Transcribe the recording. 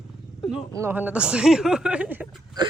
Ну, Ноги не достають.